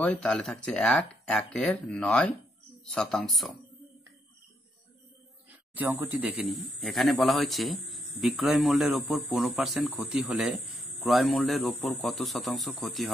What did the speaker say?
তাহলে থাকছে 1, 1-এর 9 শতাংশ। অঙ্কটি দেখে নিই। এখানে বলা হয়েছে বিক্রয় মূল্যের ওপর 15% ক্ষতি হলে ক্রয় মূল্যের ওপর কত শতাংশ ক্ষতি হবে?